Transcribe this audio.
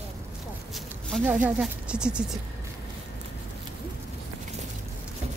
Anja, Anja, Anja, chi, chi, chi, chi.